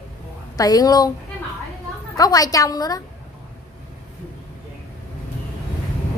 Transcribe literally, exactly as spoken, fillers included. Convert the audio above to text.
Tiện luôn. Có quay trong nữa đó.